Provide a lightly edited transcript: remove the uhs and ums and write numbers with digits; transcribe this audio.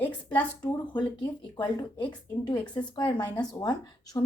X plus tour whole cube equal to x into x square minus one.